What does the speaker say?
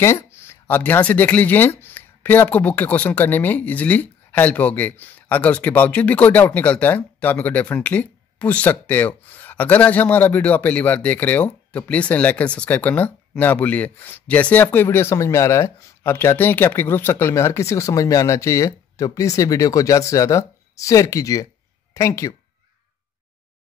है, आप ध्यान से देख लीजिए, फिर आपको बुक के क्वेश्चन करने में इजीली हेल्प होगी। अगर उसके बावजूद भी कोई डाउट निकलता है तो आप मेरे को डेफिनेटली पूछ सकते हो। अगर आज हमारा वीडियो आप पहली बार देख रहे हो तो please like and subscribe करना ना भूलिए। जैसे आपको ये वीडियो समझ में आ रहा है, आप चाहते हैं कि आपके ग्रुप सर्कल में हर किसी को समझ में आना चाहिए, तो प्लीज़ ये वीडियो को ज़्यादा से ज़्यादा शेयर कीजिए। Thank you.